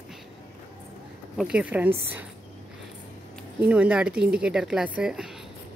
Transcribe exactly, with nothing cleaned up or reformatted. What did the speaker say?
Okay friends, இன்னும் வந்து அடுத்து இண்டிகேட்டர் கிளாஸு.